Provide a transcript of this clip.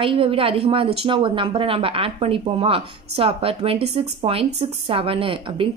5 விட அதிகமாக இருந்துச்சுன்னா ஒரு நம்பரை நம்ம ஆட் பண்ணிப்போமா? ஸோ அப்போ 26.67 அப்படின்னு.